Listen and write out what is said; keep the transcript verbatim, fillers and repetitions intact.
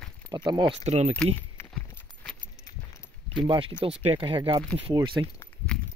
Pra tá mostrando aqui. Aqui embaixo aqui tem uns pés carregados com força, hein?